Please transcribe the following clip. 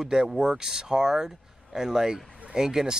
That works hard and like ain't gonna.